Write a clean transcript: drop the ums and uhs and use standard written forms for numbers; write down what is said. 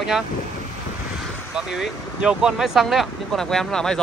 Nhá. Bác lưu ý, nhiều con máy xăng đấy ạ, nhưng con này của em là máy dầu.